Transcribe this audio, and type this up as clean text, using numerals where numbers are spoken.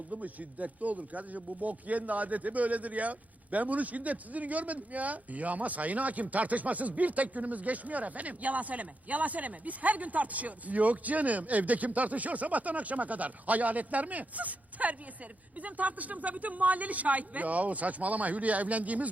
Oldu mu şiddetli olur kardeşim. Bu bok yiyenin adeti böyledir ya. Ben bunun şiddetsizini görmedim ya. İyi ama sayın hakim, tartışmasız bir tek günümüz geçmiyor efendim. Yalan söyleme, yalan söyleme. Biz her gün tartışıyoruz. Yok canım, evde kim tartışıyor sabahtan akşama kadar? Hayaletler mi? Sus terbiyesiz herif. Bizim tartıştığımıza bütün mahalleli şahit be. Yahu saçmalama Hülya, evlendiğimiz